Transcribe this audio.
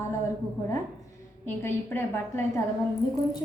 చాలా వరకు కూడా. ఇంకా ఇప్పుడే బట్టలు అయితే అలమారన్నీ కొంచెం.